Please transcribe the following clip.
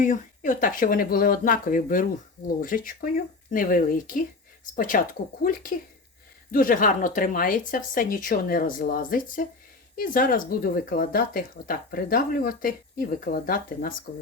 І отак, щоб вони були однакові, беру ложечкою, невеликі. Спочатку кульки. Дуже гарно тримається все, нічого не розлазиться. І зараз буду викладати, отак придавлювати і викладати на сковорідку.